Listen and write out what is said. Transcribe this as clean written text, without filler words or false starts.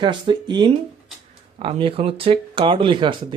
আসছে ইন, আমি এখন হচ্ছে কার্ডও লেখা আসছে।